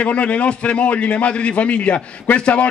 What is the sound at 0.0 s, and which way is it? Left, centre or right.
A man's voice, left.